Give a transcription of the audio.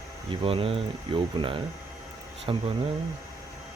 2번은 요분할, 3번은